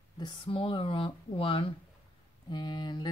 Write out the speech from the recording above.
The smaller one, and